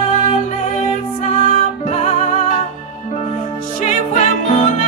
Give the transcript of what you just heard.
Lesa pa. Shifwe.